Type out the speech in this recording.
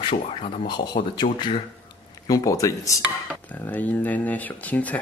受啊，让它们好好的交织，拥抱在一起。再来一点点小青菜。